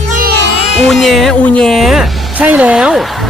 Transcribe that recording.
อูแงอูแงใช่แล้ว